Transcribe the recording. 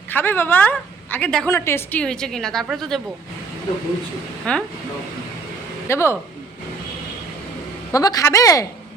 খাবে বাবা? আগে দেখো না টেস্টি হয়েছে কিনা, তারপরে তো দেবো। হ্যাঁ দেবো বাবা, খাবে?